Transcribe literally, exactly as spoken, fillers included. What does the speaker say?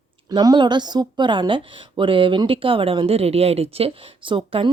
நம்மளோட சூப்பரான ஒரு வெண்டைக்காய் வடை வந்து ரெடி ஆகிடுச்சு. ஸோ கண்.